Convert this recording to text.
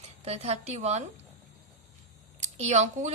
তাহলে 31, এই অঙ্কগুলো।